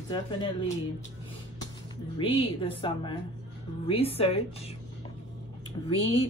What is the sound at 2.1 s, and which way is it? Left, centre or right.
Speech, left.